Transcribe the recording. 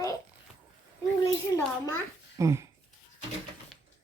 English ഉണ്ടോ അമ്മ? ഉം.